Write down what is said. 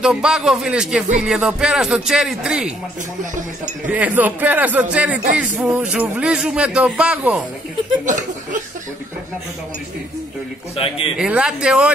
Τον πάγο, φίλες και φίλοι, εδώ πέρα στο Cherry Tree. Εδώ πέρα στο Cherry Tree σουβλίζουμε τον πάγο. Ελάτε όλοι.